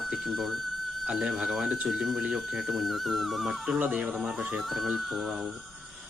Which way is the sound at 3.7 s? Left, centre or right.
Right.